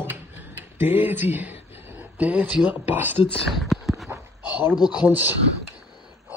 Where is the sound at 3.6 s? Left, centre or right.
Centre.